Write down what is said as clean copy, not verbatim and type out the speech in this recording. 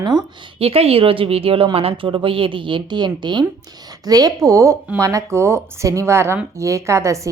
ఇక ఈరోజు వీడియోలో మనం చూడబోయేది ఏంటి అంటే, రేపు మనకు శనివారం ఏకాదశి.